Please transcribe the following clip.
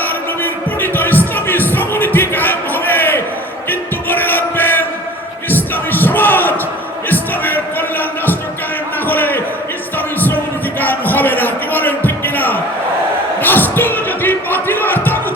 নবীর প্রণীত ইসলামী শ্রমনীতি কায়েম হবে। কিন্তু মনে রাখবেন, ইসলামী সমাজ, ইসলামের কল্যাণ রাষ্ট্র কায়েম না হলে ইসলামী শ্রমনীতি কায়েম হবে না। কি বলেন, ঠিক কিনা? রাষ্ট্র যদি বাতিল আর তাগুত।